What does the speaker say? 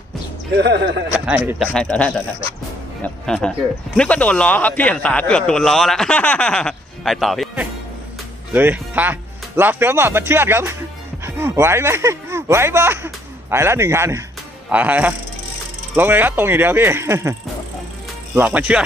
จัดให้พี่จัดให้จัดให้จัดให้ ครับ โอเค นึกว่าโดนล้อครับพี่หันษาเกือบโดนล้อแล้ว ไปต่อพี่ เลยพาหลอกเสือหมอบมาเชือดครับ ไหวไหมไหวปะไปแล้วหนึ่งคันไปครับ ลงเลยครับตรงอย่างเดียวพี่ หลอกมาเชือด